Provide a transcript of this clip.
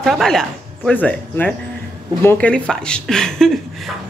Trabalhar. Pois é, né? O bom que ele faz.